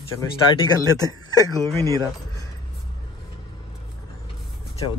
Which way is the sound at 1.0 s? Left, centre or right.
Centre.